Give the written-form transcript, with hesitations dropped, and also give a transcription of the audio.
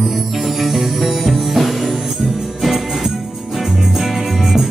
(no speech)